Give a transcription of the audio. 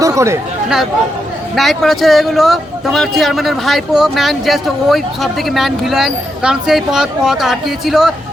করে। না, নায়কপাড়া ছেলেগুলো তোমার চেয়ারম্যানের ভাইপো ম্যান, জাস্ট ওই সব থেকে ম্যান ভিলেন, কারণ সেই পথ পথ আটকিয়েছিল।